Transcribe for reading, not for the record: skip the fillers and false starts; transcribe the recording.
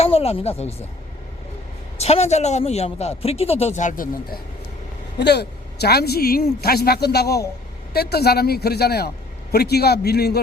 놀랍니다. 거기서. 차만 잘 나가면 이하보다 브레이크도 더 잘 듣는데. 근데 잠시 다시 바꾼다고 뗐던 사람이 그러잖아요. 브레이크가 밀린 걸.